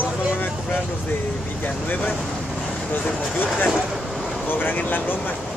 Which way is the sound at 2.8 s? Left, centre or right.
Left.